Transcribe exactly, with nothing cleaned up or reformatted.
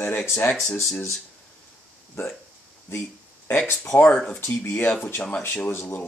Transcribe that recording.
That x-axis is the, the x part of T B F, which I might show as a little